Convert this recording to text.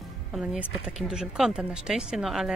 Ono nie jest pod takim dużym kątem na szczęście, no ale